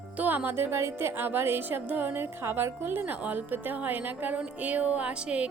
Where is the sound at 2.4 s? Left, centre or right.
Right.